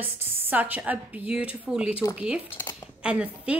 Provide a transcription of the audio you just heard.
Just such a beautiful little gift. And the